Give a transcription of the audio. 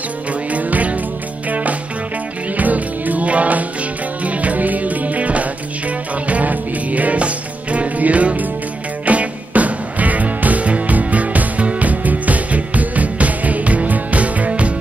For you. You look, you watch, you feel, you touch. I'm happiest with you. Such a good day.